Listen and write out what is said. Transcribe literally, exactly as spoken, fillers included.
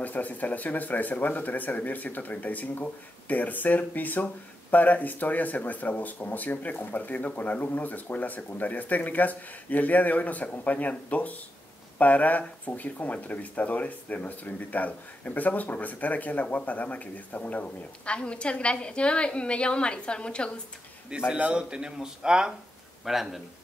Nuestras instalaciones, Fray Servando Teresa de Mier ciento treinta y cinco, tercer piso, para Historias en Nuestra Voz, como siempre compartiendo con alumnos de escuelas secundarias técnicas, y el día de hoy nos acompañan dos para fungir como entrevistadores de nuestro invitado. Empezamos por presentar aquí a la guapa dama que ya está a un lado mío. Ay, muchas gracias. Yo me, me llamo Marisol, mucho gusto. De este Marisol. lado tenemos a Brandon.